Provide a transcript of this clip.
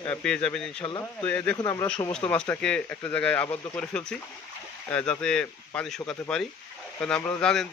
পেয়ে যাবেন ইনশাল্লাহ। তো দেখুন, আমরা সমস্ত মাছটাকে একটা জায়গায় আবদ্ধ করে ফেলছি যাতে পানি শুকাতে পারি, কারণ আমরা জানেন।